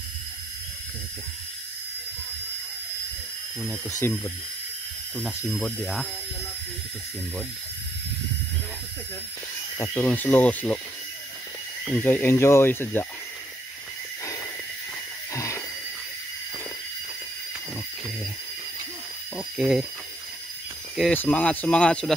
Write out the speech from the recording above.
Okey, okey. Itu nah itu signboard. Itu nah signboard dia. Itu signboard. Kita turun slow, slow. Enjoy, enjoy saja. Okey. Okey. Okey, semangat, semangat. Sudah.